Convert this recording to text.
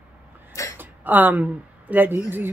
That